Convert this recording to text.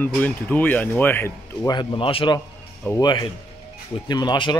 1.2، يعني 1.1 أو 1.2.